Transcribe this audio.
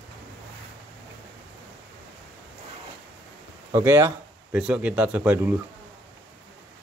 Oke ya, besok kita coba dulu.